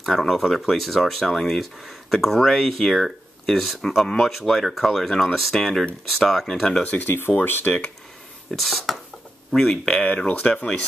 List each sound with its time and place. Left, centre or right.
0.0 s speech: centre
6.8 s speech: left
8.5 s speech: centre
9.6 s speech: centre
10.1 s speech: left